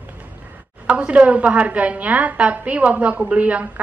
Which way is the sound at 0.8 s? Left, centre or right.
Centre.